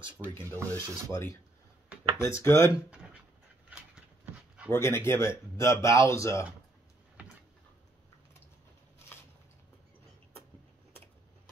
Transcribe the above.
Freaking delicious, buddy. If it's good, we're gonna give it the Bowza.